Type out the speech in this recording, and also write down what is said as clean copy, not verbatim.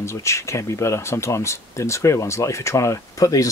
Which can be better sometimes than the square ones. Like if you're trying to put these in